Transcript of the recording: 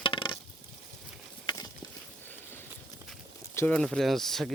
చూడండి ఫ్రెండ్స్.